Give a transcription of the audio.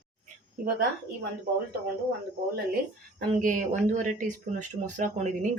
ಇವಾಗ ಈ ಒಂದು ಬೌಲ್ ತೊಗೊಂಡು ಒಂದು ಬೌಲಲ್ಲಿ ನಮಗೆ 1.5 ಟೀ ಸ್ಪೂನಷ್ಟು ಮೊಸರು ಹಾಕ್ಕೊಂಡಿದ್ದೀನಿ.